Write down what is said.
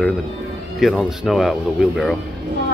Than getting all the snow out with a wheelbarrow.